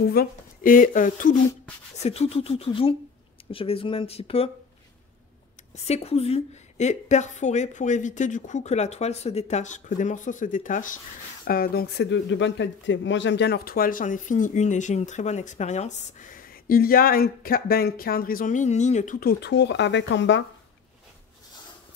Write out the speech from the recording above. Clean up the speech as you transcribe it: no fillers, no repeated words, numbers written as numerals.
Et tout doux, c'est tout, tout, tout, tout doux. Je vais zoomer un petit peu. C'est cousu et perforé pour éviter du coup que la toile se détache, que des morceaux se détachent. Donc c'est de bonne qualité. Moi j'aime bien leur toile, j'en ai fini une et j'ai une très bonne expérience. Il y a un cadre, ils ont mis une ligne tout autour avec en bas.